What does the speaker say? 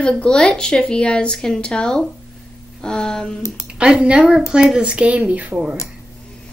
A glitch, if you guys can tell. I've never played this game before.